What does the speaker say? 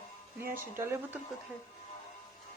নিয়ে আসি। জলের বোতল কোথায়?